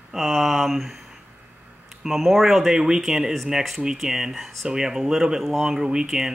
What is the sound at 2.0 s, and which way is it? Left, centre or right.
Speech, centre.